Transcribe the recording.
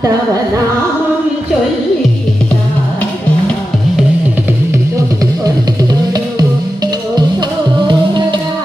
തവ നാമം ചൊല്ലി.